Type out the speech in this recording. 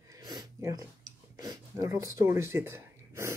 Echt, een rotstoel is dit.